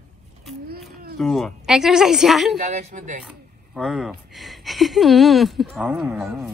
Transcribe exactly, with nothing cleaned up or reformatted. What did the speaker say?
Two. Exercise yan? Dollars mo din. Ay. Mm. Mm.